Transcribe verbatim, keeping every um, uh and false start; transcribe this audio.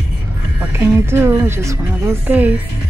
What can you do? It's just one of those days.